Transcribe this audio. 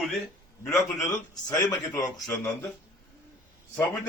Bülent Hoca'nın sayı maketi olan kuşlarındandır. Sabuni.